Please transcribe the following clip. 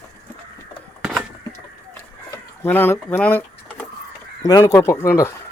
ഇവനാണ് കുഴപ്പം. വേണ്ട.